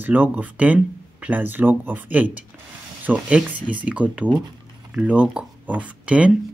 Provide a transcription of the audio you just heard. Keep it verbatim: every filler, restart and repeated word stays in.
Log of ten plus log of eight. So x is equal to log of ten.